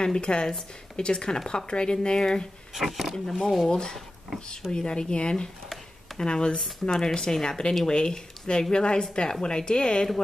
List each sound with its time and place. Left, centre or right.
0.0 s speech: left
2.7 s speech: centre
3.6 s speech: centre
6.6 s speech: centre